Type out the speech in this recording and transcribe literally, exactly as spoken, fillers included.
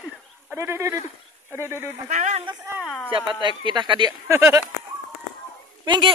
Aduh, aduh, aduh, aduh. Aduh, aduh, aduh. Siapa teh pindah ka dia? Minggi.